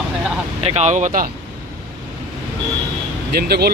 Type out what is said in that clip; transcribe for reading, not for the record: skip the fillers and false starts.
एक आओ बता जिम तो।